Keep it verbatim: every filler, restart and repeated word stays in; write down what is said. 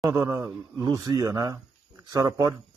Dona Luzia, né? A senhora pode